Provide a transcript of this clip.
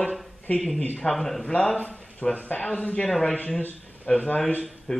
keeping his covenant of love to 1,000 generations of those who